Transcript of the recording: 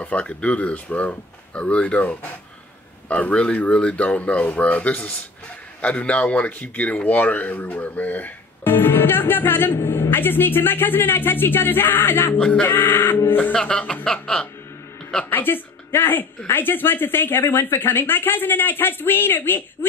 If I could do this, bro. I really don't. I really, really don't know, bro. I do not want to keep getting water everywhere, man. No, no problem. I just need to, my cousin and I touch each other's, I just want to thank everyone for coming. My cousin and I touched wiener.